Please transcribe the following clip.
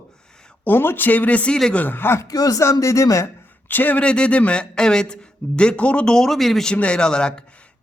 Onu çevresiyle gözlem. Heh, gözlem dedi mi? Çevre dedi mi? Evet. Dekoru doğru bir biçimde ele alarak.